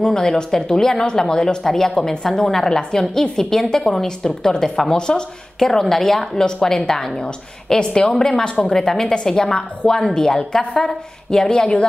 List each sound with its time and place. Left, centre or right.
0.0 s speech: centre